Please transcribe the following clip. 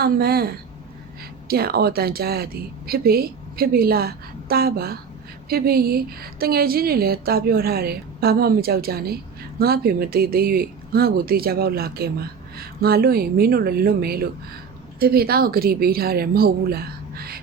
အမန်ပြန်အော်တန်ကြားရသည်။ဖေဖေဖေဖေလားသားပါဖေဖေရေတငယ်ချင်းတွေလည်းသားပြောထားတယ်ဘာမှမကြောက်ကြနဲ့ငါအဖေမသေးသေး၍ငါ့ကိုတေချာပေါက်လာခဲ့မှာငါလွတ်ရင်မင်းတို့လည်းလွတ်မယ်လို့ဖေဖေသားကိုဂတိပေးထားတယ်မဟုတ်ဘူးလား။